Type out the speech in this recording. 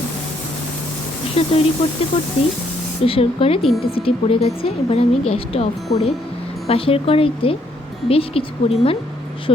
মশলা তৈরি করতে করতেই প্রেশার কুকারে 3টে সিটি পড়ে গেছে। এবার আমি গ্যাসটা অফ করে পাশের কড়াইতে বেশ কিছু পরিমাণ।